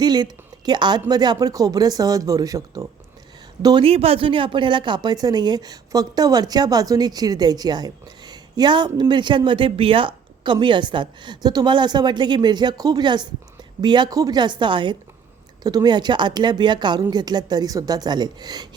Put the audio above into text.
दिलीत की आतमध्ये आपण खोबरं सहज भरू शकतो. दोन्ही बाजूनी आपण ह्याला कापायचं नाही आहे, फक्त वरच्या बाजूनी चीर द्यायची आहे. या मिरच्यांमध्ये बिया कमी असतात. जर तुम्हाला असं वाटलं की मिरच्या खूप जास्त, बिया खूप जास्त आहेत, तर तुम्ही ह्याच्या आतल्या बिया काढून घेतल्यात तरीसुद्धा चालेल.